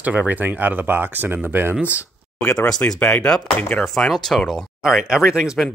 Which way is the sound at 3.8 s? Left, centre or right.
Centre.